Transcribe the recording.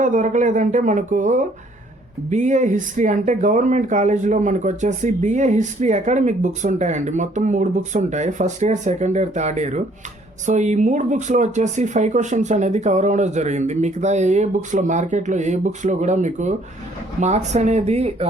దొరకలేదంటే మనకు BA history అంటే government కాలేజీలో మనకు వచ్చేసి BA history academic books ఉంటాయండి. మొత్తం 3 బుక్స్ ఉంటాయి, first year, second year, third year. So ఈ 3 బుక్స్లో వచ్చేసి 5 క్వశ్చన్స్ అనేది కవర్ అవ్వడం జరిగింది. మిగతా ఏ బుక్స్లో, మార్కెట్లో ఏ బుక్స్లో కూడా మీకు మార్క్స్ అనేది